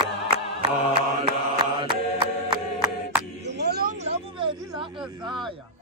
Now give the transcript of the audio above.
Lengolong la bobedi la Isaiah.